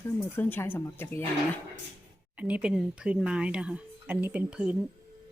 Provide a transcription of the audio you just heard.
เครื่องมือเครื่องใช้สำหรับจักรยานนะ อันนี้เป็นพื้นไม้นะคะ อันนี้เป็นพื้น